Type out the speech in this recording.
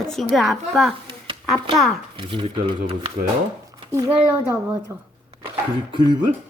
지금 아빠. 무슨 색깔로 접어줄까요? 이걸로 접어줘. 그립을?